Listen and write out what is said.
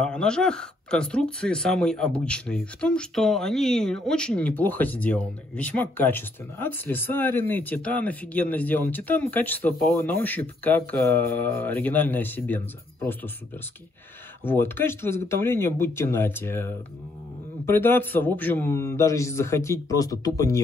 О ножах конструкции самой обычной в том, что они очень неплохо сделаны, весьма качественно. Отслесарены, титан офигенно сделан. Титан качество на ощупь как оригинальная Себенза, просто суперский. Вот. Качество изготовления будьте нате. Придраться, в общем, даже если захотеть, просто тупо не.